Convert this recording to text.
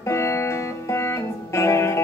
(no speech)